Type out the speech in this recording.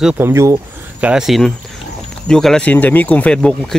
คือผมอยู่กาฬสินธุ์ อยู่กาฬสินธุ์จะมีกลุ่มเฟซบุ๊กคือ